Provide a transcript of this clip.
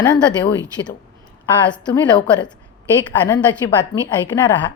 आनंद देऊ इच्छितो. आज तुम्ही लवकरच एक आनंदाची बातमी ऐकणार आहात.